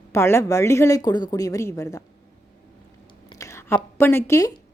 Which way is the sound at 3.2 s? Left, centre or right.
Centre.